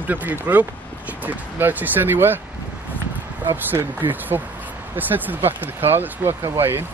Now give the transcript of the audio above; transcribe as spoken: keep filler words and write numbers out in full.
W grille, which you could notice anywhere. Absolutely beautiful. Let's head to the back of the car, let's work our way in.